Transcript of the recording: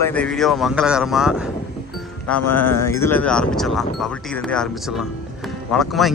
இந்த வீடியோவை மங்களகரமாக நாம் இதுலேருந்து ஆரம்பிச்சிடலாம், பபிள் டீலேருந்தே ஆரம்பிச்சிடலாம். வழக்கமாக.